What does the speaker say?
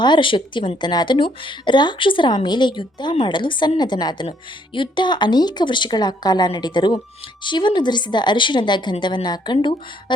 ಅಪಾರ ಶಕ್ತಿವಂತನಾದನು. ರಾಕ್ಷಸರ ಮೇಲೆ ಯುದ್ಧ ಮಾಡಲು ಸನ್ನದ್ಧನಾದನು. ಯುದ್ಧ ಅನೇಕ ವರ್ಷಗಳ ಕಾಲ ನಡೆದರೂ ಶಿವನು ಧರಿಸಿದ ಅರಿಶಿಣದ ಗಂಧವನ್ನು ಕಂಡು.